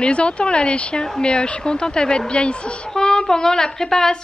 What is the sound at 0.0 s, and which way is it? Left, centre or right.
A woman's voice, left.